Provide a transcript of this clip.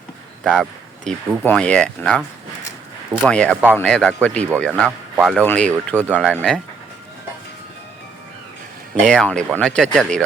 ဒါဒီဘူးခွံရဲ့နော်ဘူးခွံရဲ့အပေါက်နဲ့ဒါကွက်တိပေါ့ဗျာနော်ဝါလုံးလေးကိုထိုးသွင်းလိုက်မယ်မြဲအောင်လေးပေါ့နော်ကြက်ကြက်လေးတော့။